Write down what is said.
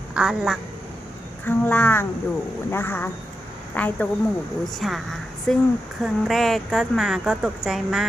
หลัก ข้างล่างอยู่นะคะ ใต้โต๊ะหมู่บูชา ซึ่งครั้งแรกก็มาก็ตกใจมา